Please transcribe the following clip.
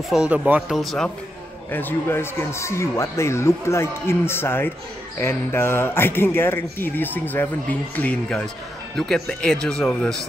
Fill the bottles up. As you guys can see what they look like inside, and I can guarantee these things haven't been cleaned, guys. Look at the edges of this.